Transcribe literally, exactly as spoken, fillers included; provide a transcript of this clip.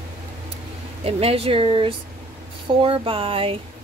It measures four by